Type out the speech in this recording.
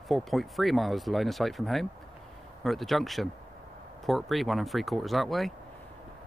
4.3 miles the line of sight from home. We're at the junction. Portbury, 1 3/4 that way.